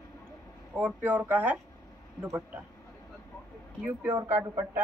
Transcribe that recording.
और प्योर का है दुपट्टा, you pure का दुपट्टा।